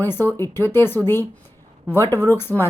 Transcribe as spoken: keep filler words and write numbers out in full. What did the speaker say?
ઓગણીસો ઇઠ્યોતેર સુધી વટવૃક્ષ.